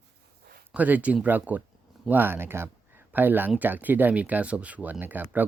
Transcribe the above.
ข้อเท็จจริงปรากฏว่านะครับภายหลังจากที่ได้มีการสอบสวนนะครับปรา